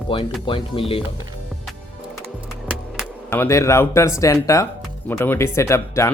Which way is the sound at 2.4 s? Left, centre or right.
Centre.